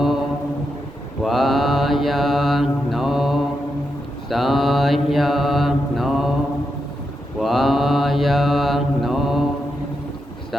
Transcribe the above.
วายาหนอ ซ้ายย่างหนอ ขวาย่างหนอ ซ